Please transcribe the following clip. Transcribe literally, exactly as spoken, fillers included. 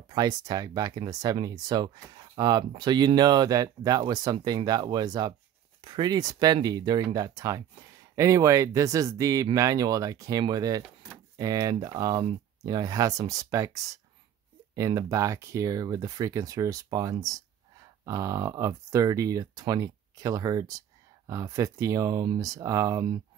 Price tag back in the seventies. So, um, so you know that that was something that was uh, pretty spendy during that time. Anyway, this is the manual that came with it, and um, you know, it has some specs in the back here with the frequency response uh, of thirty to twenty kilohertz, uh, fifty ohms. Um,